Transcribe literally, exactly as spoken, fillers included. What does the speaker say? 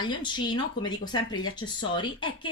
Maglioncino, come dico sempre gli accessori, è che